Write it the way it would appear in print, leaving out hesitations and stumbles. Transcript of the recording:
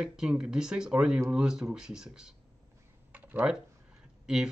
King d6, already you lose to rook c6, right? If